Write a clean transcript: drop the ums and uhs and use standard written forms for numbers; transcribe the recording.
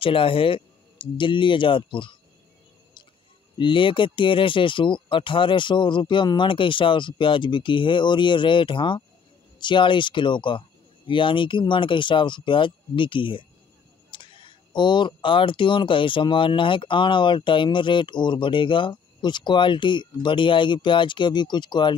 चला है दिल्ली आज़ादपुर लेके 1300 से 1800 रुपया मन के हिसाब से प्याज बिकी है। और ये रेट हाँ 40 किलो का, यानी कि मन के हिसाब से प्याज बिकी है। और आड़तियों का ऐसा मानना है कि आने वाले टाइम में रेट और बढ़ेगा, कुछ क्वालिटी बढ़िया आएगी प्याज के, अभी कुछ क्वालिटी।